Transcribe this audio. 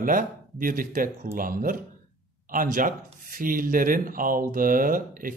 birlikte kullanılır. Ancak fiillerin aldığı